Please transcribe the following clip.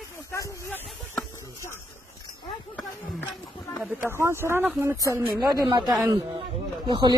לביטחון שלנו אנחנו מצלמים, לא יודעים מתי הם יכולים.